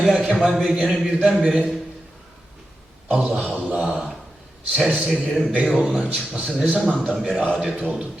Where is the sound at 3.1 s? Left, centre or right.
Right.